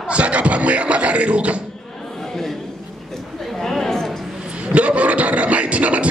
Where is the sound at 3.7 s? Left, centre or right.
Centre.